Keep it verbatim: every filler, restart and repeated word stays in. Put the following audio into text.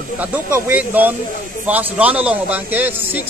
Kaduka we non first run along bang ke six.